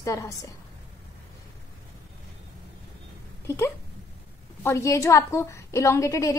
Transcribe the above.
तरह से, ठीक है। और ये जो आपको इलोंगेटेड एरिया।